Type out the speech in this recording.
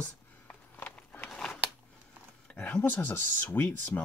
It almost has a sweet smell.